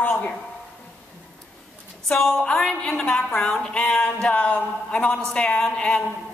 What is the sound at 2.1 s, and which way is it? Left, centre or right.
A woman's voice, centre.